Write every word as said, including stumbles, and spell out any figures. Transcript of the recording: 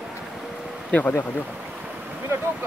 دیخوا دیخوا دیخوا.